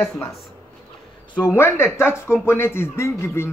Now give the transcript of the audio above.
Mass. So when the tax component is being given,